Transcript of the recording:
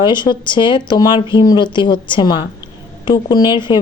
বয়স হচ্ছে তোমার ভীমরতি হচ্ছে মা। টুকুনের।